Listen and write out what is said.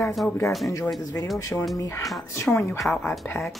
Guys, I hope you guys enjoyed this video showing you how I pack.